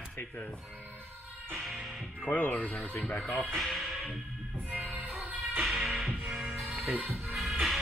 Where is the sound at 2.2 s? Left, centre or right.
Left.